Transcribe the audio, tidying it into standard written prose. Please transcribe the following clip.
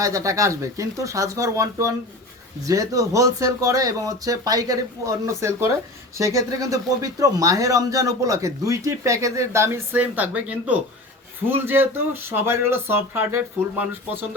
হাজার টাকা আসবে। কিন্তু সাজঘর 121 যেহেতু হোলসেল করে এবং হচ্ছে পাইকারি পণ্য সেল করে, সেক্ষেত্রে কিন্তু পবিত্র মাহে রমজান উপলক্ষে দুইটি প্যাকেজের দামই সেম থাকবে। কিন্তু ফুল যেহেতু সবাই হলো সফট হার্টেড, ফুল মানুষ পছন্দ।